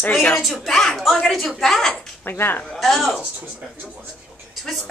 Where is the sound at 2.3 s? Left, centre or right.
Left.